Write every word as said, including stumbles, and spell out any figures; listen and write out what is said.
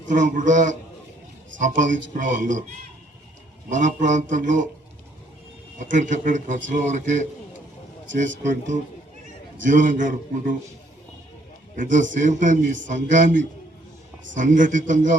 కూడా సంపాదించుకునే వాళ్ళు ఉన్నారు. మన ప్రాంతంలో అక్కడికక్కడి ఖర్చుల వరకే చేసుకుంటూ జీవనం గడుపుకుంటూ, at the same time ఈ సంఘాన్ని సంఘటితంగా.